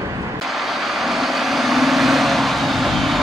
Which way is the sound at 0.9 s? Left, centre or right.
Centre.